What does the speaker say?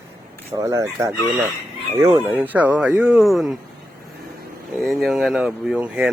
Oh, wala, nagtago na. Ayun, ayun siya, oh, ayun. Ayun yung ano, yung hen.